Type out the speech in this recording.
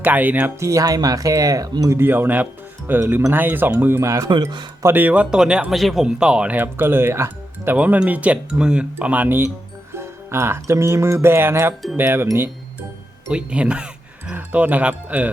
ไกลนะครับที่ให้มาแค่มือเดียวนะครับ เออหรือมันให้ 2 มือมาก็ไม่รู้พอดีว่าตัวเนี้ยไม่ใช่ผมต่อนะครับ ก็เลยอ่ะแต่ว่ามันมี 7 มือประมาณนี้ จะมีมือแบนะครับ แบแบบนี้ อุ้ยเห็นไหม โทษนะครับ เออ